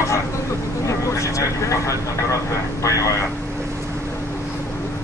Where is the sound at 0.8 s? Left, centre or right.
Left.